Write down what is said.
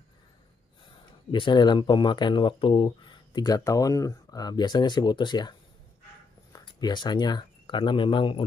Biasanya dalam pemakaian waktu 3 tahun biasanya sih putus ya. Biasanya karena memang.